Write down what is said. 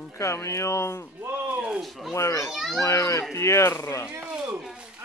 Un camión mueve tierra.